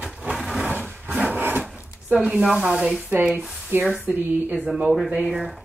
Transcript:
So you know how they say scarcity is a motivator?